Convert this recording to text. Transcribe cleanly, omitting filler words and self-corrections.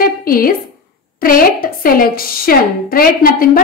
Step is trait selection. Trait nothing but